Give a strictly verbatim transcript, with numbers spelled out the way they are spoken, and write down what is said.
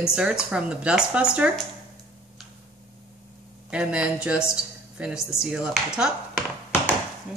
Inserts from the Dustbuster, and then just finish the seal up the top.